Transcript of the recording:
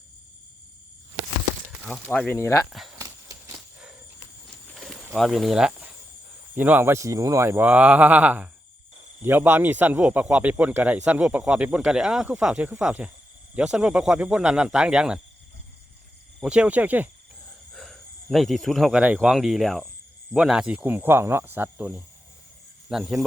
เอา อ้อยไว้นี่ละ อ้อยไว้นี่ละ พี่น้องว่าขี้หนูน้อยบ่ เดี๋ยวบ่าวมีซันโวปลาค่อไปป่นก็ได้ ซันโวปลาค่อไปป่นก็ได้ คือฟ้าวแท้ คือฟ้าวแท้ เดี๋ยวซันโวปลาค่อไปป่น นั่น นั่น ตางแดงนั่น โอเค โอเค โอเค ในที่สุดเฮาก็ได้ของดีแล้ว บ่น่าสิคุ้มครองเนาะ สัตว์ตัวนี้ นั่นเห็น